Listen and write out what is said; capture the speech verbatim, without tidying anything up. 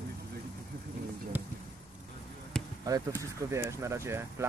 I idziemy. Ale to wszystko, wiesz, na razie plan.